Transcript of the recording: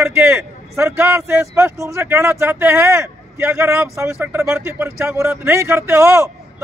करके सरकार से स्पष्ट रूप से कहना चाहते हैं कि अगर आप सब इंस्पेक्टर भर्ती परीक्षा को रद्द नहीं करते हो।